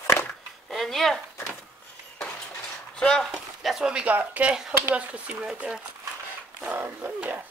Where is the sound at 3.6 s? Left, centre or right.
Centre.